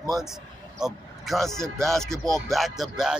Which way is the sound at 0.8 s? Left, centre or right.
Centre.